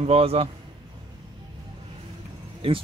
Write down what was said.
Visor.